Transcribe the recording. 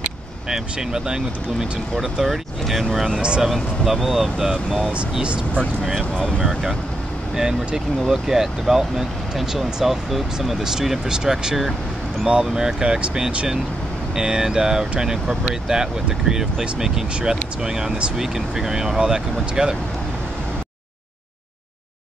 I am Shane Redlang with the Bloomington Port Authority, and we're on the 7th level of the mall's east parking ramp, Mall of America. And we're taking a look at development potential in South Loop, some of the street infrastructure, the Mall of America expansion, and we're trying to incorporate that with the creative placemaking charrette that's going on this week and figuring out how that can work together.